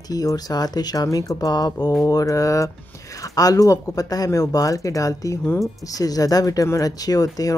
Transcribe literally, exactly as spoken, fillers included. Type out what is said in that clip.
थी और साथ ही शामी कबाब और आलू आपको पता है मैं उबाल के डालती हूँ, इससे ज़्यादा विटामिन अच्छे होते हैं।